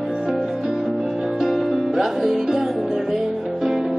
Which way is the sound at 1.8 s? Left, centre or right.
Centre.